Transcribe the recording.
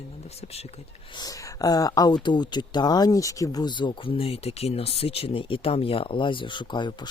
Надо все пшикати. А от у тьоті Танечки бузок, в неї такий насичений, і там я лазю, шукаю.